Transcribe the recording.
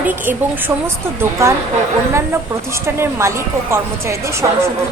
এবং সমস্ত দোকান ও অন্যান্য প্রতিষ্ঠানের মালিক ও কর্মচারীদের সংশোধিত।